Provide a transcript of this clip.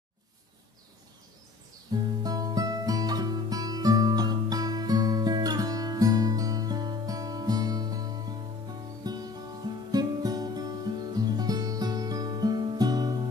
(no speech)